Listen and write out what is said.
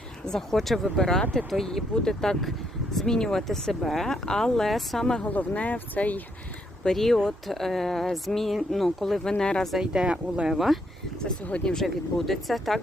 Захоче вибирати, то їй буде так змінювати себе. Але саме головне в цей період змін, ну, коли Венера зайде у Лева, це сьогодні вже відбудеться, так.